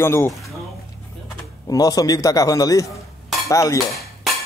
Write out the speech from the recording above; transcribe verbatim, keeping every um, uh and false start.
Onde o, o nosso amigo tá cavando ali? Tá ali, ó.